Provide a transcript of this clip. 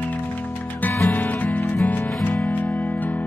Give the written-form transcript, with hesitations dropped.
(no speech)